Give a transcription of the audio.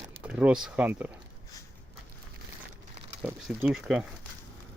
Cross Hunter. Так, сідушка.